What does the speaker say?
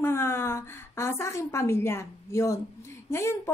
Sa aking pamilya. Yon. Ngayon po,